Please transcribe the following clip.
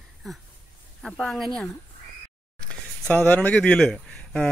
അപ്പോൾ അങ്ങനെയാണ്. സാധാരണഗതിയിൽ.